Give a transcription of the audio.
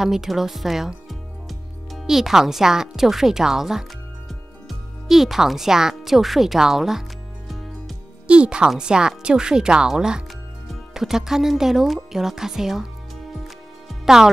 잠이 들었어요. 一躺下就睡着了。一躺下就睡着了。一躺下就睡着了。 도착하는 대로 연락하세요. 到。